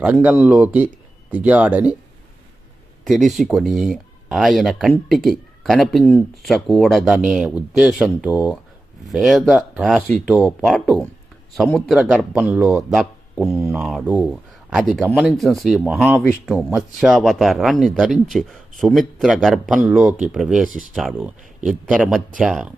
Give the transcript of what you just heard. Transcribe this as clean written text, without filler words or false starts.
రంగంలోకి దిగాడని తెలుసుకొని ఆయన కంటికి కనిపించకూడదనే ఉద్దేశంతో వేదరాశితో పాటు సముద్ర గర్భంలో దాక్కున్నాడు. అది గమనించిన శ్రీ మహావిష్ణు మత్స్యావతారాన్ని ధరించి సుమిత్ర గర్భంలోకి ప్రవేశిస్తాడు. ఇద్దరి మధ్య